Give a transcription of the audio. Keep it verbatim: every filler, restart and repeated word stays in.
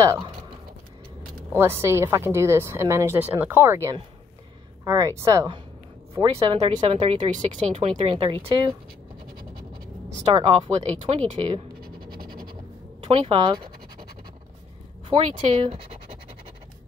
So let's see if I can do this and manage this in the car again. All right, so forty-seven, thirty-seven, thirty-three, sixteen, twenty-three, and thirty-two. Start off with a twenty-two, twenty-five, forty-two,